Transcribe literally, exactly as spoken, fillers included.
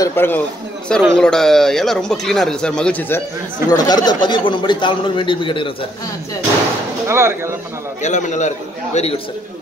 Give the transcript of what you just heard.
Sir பாருங்க sir, உங்களோட இலை ரொம்ப க்ளீனாக இருக்குது சார். மகிழ்ச்சி சார். உங்களோட கருத்தை பதிவு பண்ணும்படி தாழ்மையுடன் வேண்டி கேட்டுக்கிறேன் சார். நல்லா இருக்கு, எல்லாமே நல்லா இருக்கு. எல்லாமே நல்லா இருக்கு. Very good sir.